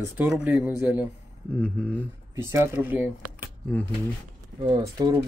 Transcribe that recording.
100 рублей мы взяли. Угу. 50 рублей. Угу. 100 рублей.